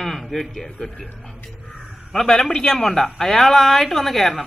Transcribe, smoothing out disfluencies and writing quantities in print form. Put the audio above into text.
Good girl, good girl. നമ്മളെ ബലം പിടിക്കാൻ പോണ്ട, അയാളായിട്ട് വന്ന് കയറണം.